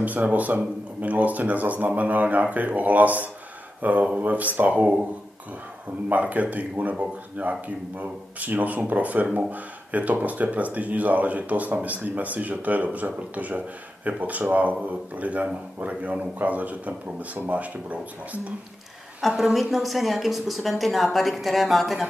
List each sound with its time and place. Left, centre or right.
0.0 s speech: right
6.0 s speech: right
19.2 s a woman's voice: centre